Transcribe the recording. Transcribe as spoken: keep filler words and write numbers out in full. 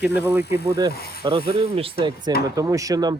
Невеликий буде розрив між секціями, тому що нам